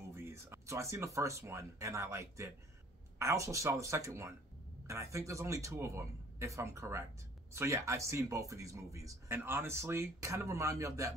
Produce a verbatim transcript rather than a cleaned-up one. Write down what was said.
Movies. So I seen the first one and I liked it. I also saw the second one, and I think there's only two of them, if I'm correct. So yeah, I've seen both of these movies. And honestly, kind of remind me of that.